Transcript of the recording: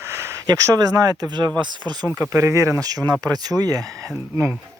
Якщо ви знаєте, вже у вас форсунка перевірена, що вона працює, ну,